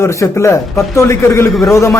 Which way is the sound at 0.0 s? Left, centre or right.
Left.